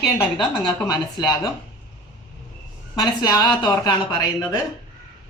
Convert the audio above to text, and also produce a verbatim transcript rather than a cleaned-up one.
ക്കേണ്ട വിധം നിങ്ങൾക്ക് മനസ്സിലാകും. മനസ്സിലാകാത്തവർക്കാണ് പറയുന്നത്.